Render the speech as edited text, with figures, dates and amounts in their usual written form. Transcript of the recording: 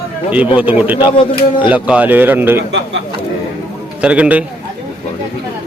ഈ പോത്തും കുട്ടിട്ടാ നല്ല കാല് രണ്ട് തിരക്കുണ്ട്.